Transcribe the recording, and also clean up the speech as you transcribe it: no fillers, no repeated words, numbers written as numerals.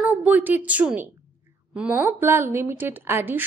৯২টি চুনি Mont ব্লা limited.